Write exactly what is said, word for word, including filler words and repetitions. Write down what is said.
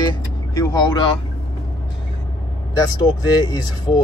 Heel holder. That stalk there is for